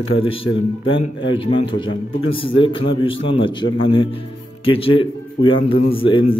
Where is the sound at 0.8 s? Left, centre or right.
Left.